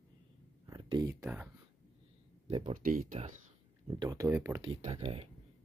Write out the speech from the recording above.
Artistas, deportistas, todos estos deportistas que